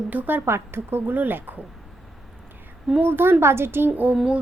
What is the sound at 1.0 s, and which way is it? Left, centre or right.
Speech, right.